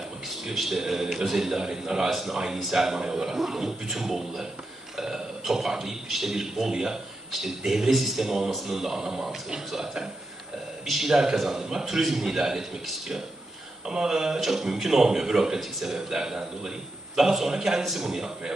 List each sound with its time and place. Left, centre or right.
0.5 s a man's voice: centre
2.0 s a man's voice: centre